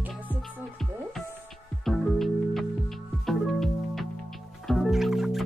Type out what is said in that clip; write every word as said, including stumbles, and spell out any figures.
Guess it's like this?